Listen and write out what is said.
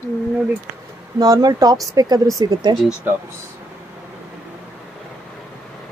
ನೋಡಿ, normal tops ಬೇಕಾದರೂ ಸಿಗುತ್ತೆ. Jeans tops.